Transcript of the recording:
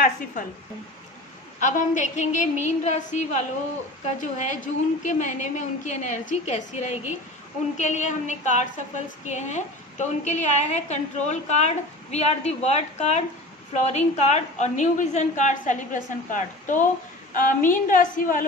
राशिफल। अब हम देखेंगे मीन राशि वालों का जो है जून के महीने में उनकी एनर्जी कैसी रहेगी। उनके लिए हमने कार्ड सफल्स किए हैं। तो उनके लिए आया है control card, we are the world card, flowering card और new vision card, celebration card. तो मीन राशि वालों।